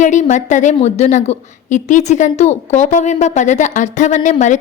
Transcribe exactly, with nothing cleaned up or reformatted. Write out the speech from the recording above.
ಅಡಿ ಮತ್ತದೇ ಮುದ್ದು ನಗು. ಇತ್ತೀಚೆಗಂತೂ ಕೋಪವೆಂಬ ಪದದ ಅರ್ಥವನ್ನೇ ಮರೆತು.